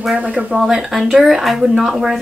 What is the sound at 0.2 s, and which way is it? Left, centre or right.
Speech, right.